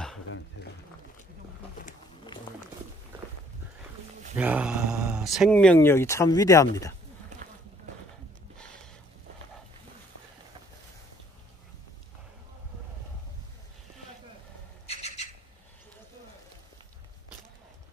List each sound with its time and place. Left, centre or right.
4.4 s speech: centre
14.9 s bird: left